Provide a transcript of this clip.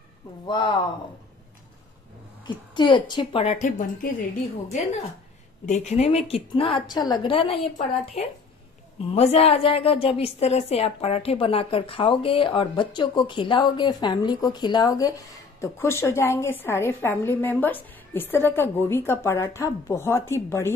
वाह, कितने अच्छे पराठे बनके रेडी हो गए ना। देखने में कितना अच्छा लग रहा है ना ये पराठे। मजा आ जाएगा जब इस तरह से आप पराठे बनाकर खाओगे और बच्चों को खिलाओगे, फैमिली को खिलाओगे तो खुश हो जाएंगे सारे फैमिली मेंबर्स। इस तरह का गोभी का पराठा बहुत ही बढ़िया।